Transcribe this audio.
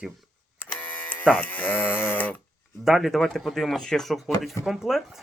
Так, далі давайте подивимося ще, що входить в комплект.